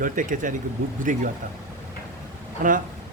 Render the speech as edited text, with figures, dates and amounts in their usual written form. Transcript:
열댓 개짜리 그 무대기 왔다. 하나.